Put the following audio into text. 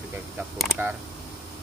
Juga kita bongkar.